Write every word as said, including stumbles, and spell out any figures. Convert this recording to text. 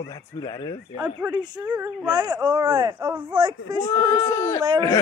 That's who that is? Yeah. I'm pretty sure, right? All right. I was like, fish person Larry.